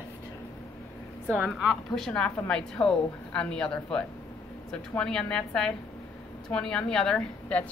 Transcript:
So I'm pushing off of my toe on the other foot. So 20 on that side, 20 on the other. That's